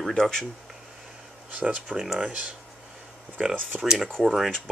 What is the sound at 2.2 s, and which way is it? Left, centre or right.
Speech, right.